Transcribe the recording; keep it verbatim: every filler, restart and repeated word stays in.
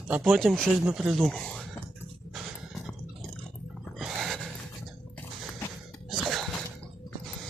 А потім щось би придумав. Так.